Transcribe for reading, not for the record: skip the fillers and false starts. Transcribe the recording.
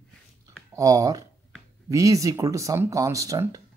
Or V is equal to some constant.